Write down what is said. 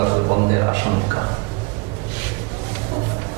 বন্ধের আশঙ্কা।